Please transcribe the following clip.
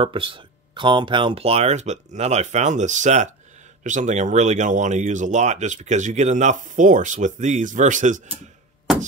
Purpose compound pliers, but now that I found this set, there's something I'm really going to want to use a lot just because you get enough force with these versus